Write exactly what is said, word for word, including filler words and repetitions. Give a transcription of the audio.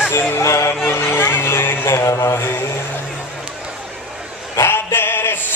The night when we lay down our head. My daddy.